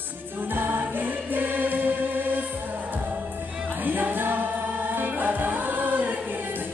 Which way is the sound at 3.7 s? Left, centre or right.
Right.